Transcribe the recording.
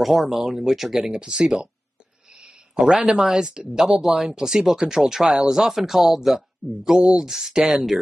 Hormone and which are getting a placebo. A randomized, double-blind, placebo-controlled trial is often called the gold standard.